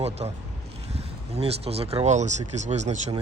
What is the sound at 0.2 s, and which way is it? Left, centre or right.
Speech, centre.